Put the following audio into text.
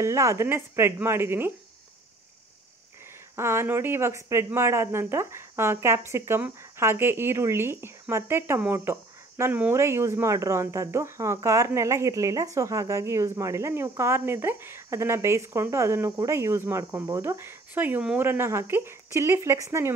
ಎಲ್ಲ ಅದನ್ನೇ ಸ್ಪ್ರೆಡ್ ಮಾಡಿದ್ದೀನಿ. ನೋಡಿ, ಇವಾಗ ಸ್ಪ್ರೆಡ್ ಮಾಡಾದ ನಂತರ ಕ್ಯಾಪ್ಸಿಕಮ್ ಹಾಗೆ ಈರುಳ್ಳಿ ಮತ್ತು ಟೊಮೊಟೊ ನಾನು ಮೂರೇ ಯೂಸ್ ಮಾಡಿರೋ ಅಂಥದ್ದು. ಕಾರ್ನೆಲ್ಲ ಇರಲಿಲ್ಲ, ಸೊ ಹಾಗಾಗಿ ಯೂಸ್ ಮಾಡಿಲ್ಲ. ನೀವು ಕಾರ್ನಿದ್ರೆ ಅದನ್ನು ಬೇಯಿಸ್ಕೊಂಡು ಅದನ್ನು ಕೂಡ ಯೂಸ್ ಮಾಡ್ಕೊಬೋದು. ಸೊ ಇವು ಮೂರನ್ನು ಹಾಕಿ ಚಿಲ್ಲಿ ಫ್ಲೆಕ್ಸ್ನ ನೀವು.